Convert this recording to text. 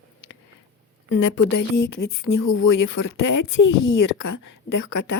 Неподалік від снігової фортеці гірка, де катаються.